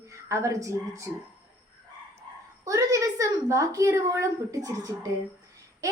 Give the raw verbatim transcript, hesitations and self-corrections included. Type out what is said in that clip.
അവർ ജീവിച്ചു. ഒരു ദിവസം വാക്കേറുവോളം പൊട്ടിച്ചിരിച്ചിട്ട്.